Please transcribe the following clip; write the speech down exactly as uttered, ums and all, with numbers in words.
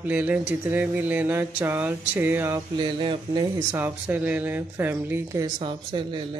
ले लें जितने भी लेना है, चार छः आप ले लें, अपने हिसाब से ले लें, फैमिली के हिसाब से ले लें।